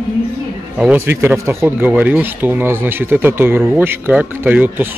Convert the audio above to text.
А вот Виктор Автоход говорил, что у нас, значит, этот Overwatch как Toyota.